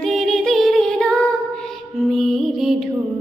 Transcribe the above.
धीरे धीरे ना मेरे।